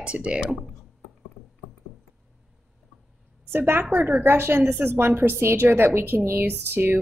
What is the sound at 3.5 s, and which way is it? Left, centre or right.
A woman's voice, right.